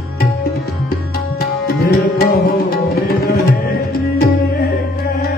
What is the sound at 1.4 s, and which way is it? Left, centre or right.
Tabla, left.